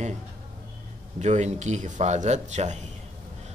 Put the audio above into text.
जो इनकी हिफाजत चाहिए।